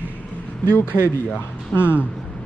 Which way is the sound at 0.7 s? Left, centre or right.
Left.